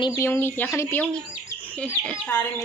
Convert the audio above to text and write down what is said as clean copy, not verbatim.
पीऊंगी, यखनी पीऊंगी। सारे।